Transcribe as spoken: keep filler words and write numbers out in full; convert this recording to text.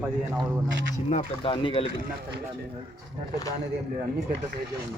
పదిహేను ఆవులు ఉన్నాయి. చిన్న పెద్ద అన్ని కలిపి. చిన్న పెద్ద చిన్న పెద్ద అనేది ఏం లేదు, అన్ని పెద్ద సైజే ఉన్నాయి.